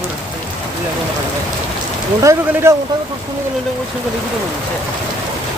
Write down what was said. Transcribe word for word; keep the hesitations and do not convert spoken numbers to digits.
दैया जमा थाजोब्बाय। अन्थाइबो गोलैदों, अन्थाइबो थरसेखौनो गोलैदों, बैसो गोलैबोदोंमोन मोनसे।